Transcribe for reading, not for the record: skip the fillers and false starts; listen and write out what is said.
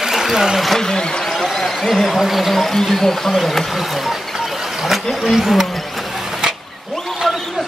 ヘイヘイヘイヘイ担当の PD4 カメラですね。あれ結構いい車。こういう形です。